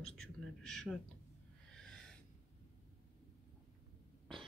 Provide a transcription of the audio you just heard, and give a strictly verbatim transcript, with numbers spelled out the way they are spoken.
Մրջյունները շատ։